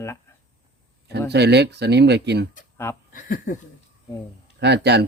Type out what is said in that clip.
ละ ฉันใส่เล็กสนิมก็กิน ครับ เออ พระอาจารย์